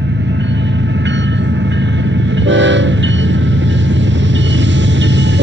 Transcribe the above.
(no speech)